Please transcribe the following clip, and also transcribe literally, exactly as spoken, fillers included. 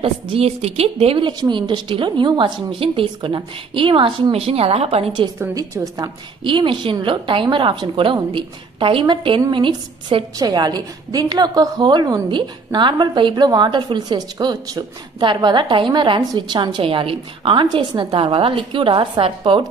Plus జీఎస్టీకి దేవిలక్ష్మి ఇండస్ట్రీలో new washing machine తీసుకున్నాం. ఈ వాషింగ్ మెషిన్ ఎలా పనిచేస్తుంది చూస్తాం. ఈ మెషిన్లో టైమర్ ఆప్షన్ కూడా ఉంది. Timer ten minutes set చేయాలి. దీంట్లో ఒక హోల్ ఉంది. నార్మల్ పైప్లో వాటర్ ఫిల్ చేసుకోవచ్చు. తర్వాత timer and switch on చేయాలి. ఆన్ చేసిన తర్వాత liquid are Surf out.